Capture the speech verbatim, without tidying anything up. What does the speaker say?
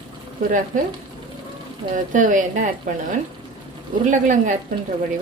பிறகு தேவையான ஆட் பண்ணுவேன். உருளைக்கிழங்கு ஆட் பண்ணுறபடி.